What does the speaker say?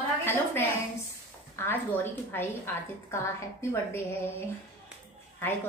Hello friends, आज गौरी के भाई आदित्य का हैप्पी बर्थडे है। हाय।